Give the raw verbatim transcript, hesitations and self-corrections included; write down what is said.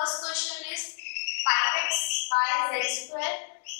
First question is five x y z square.